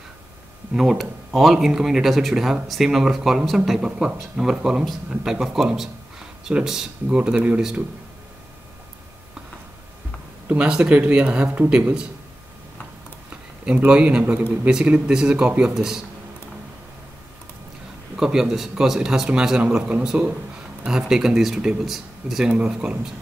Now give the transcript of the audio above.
Note, all incoming datasets should have same number of columns and type of columns, number of columns and type of columns. So let's go to the BODS tool. To match the criteria, I have two tables, employee and employee. Basically, this is a copy of this, because it has to match the number of columns. So I have taken these two tables with the same number of columns.